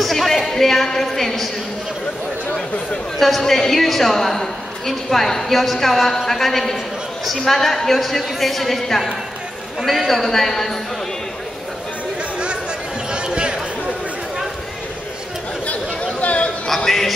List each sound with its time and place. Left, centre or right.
0.0 s a woman's voice: centre
3.2 s a woman's voice: centre
9.8 s a man's voice: centre
13.1 s a sound: right
16.2 s a sound: left
16.6 s music: centre